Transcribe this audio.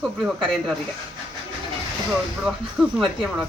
ಹುಬ್ಳಿ ಹೋಗ್ತಾರೇನ್ರಿ ಅವ್ರಿಗೆ. ಹೋಗಿ ಬಿಡುವ, ಮತ್ತೆ ಮಾಡ್ಬೇಕು.